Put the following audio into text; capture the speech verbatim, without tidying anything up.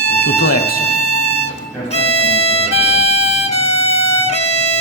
Тут легше.